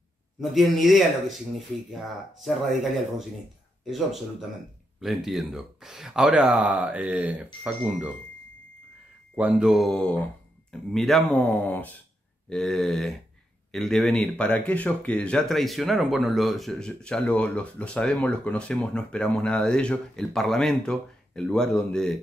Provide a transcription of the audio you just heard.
No tienen ni idea lo que significa ser radical y alfonsinista. Eso absolutamente. Le entiendo. Ahora, Facundo, cuando miramos el devenir, para aquellos que ya traicionaron, bueno, ya lo sabemos, los conocemos, no esperamos nada de ellos, el Parlamento, el lugar donde